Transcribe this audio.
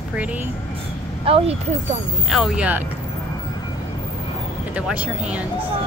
Pretty. Oh, he pooped on me. Oh, yuck. You have to wash your hands.